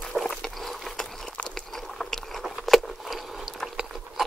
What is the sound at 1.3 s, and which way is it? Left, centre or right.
Biting, centre.